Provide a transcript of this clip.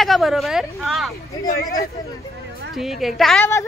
का बरोबर? ठीक आहे, टाळ्या वाजवा.